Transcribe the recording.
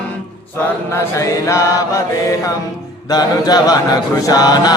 స్వర్ణశైలాపదేహం ధనుజవన కృశాన.